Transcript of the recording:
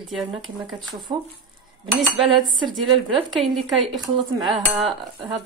ديالنا كما كتشوفوا. بالنسبة لهاد السرديله البنات، كاين اللي كيخلط معاها هاد.